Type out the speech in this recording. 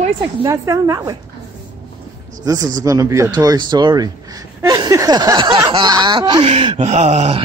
Wait a second, that's down that way. This is going to be a Toy Story.